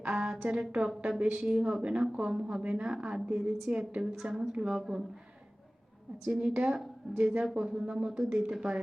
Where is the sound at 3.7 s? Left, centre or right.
Right.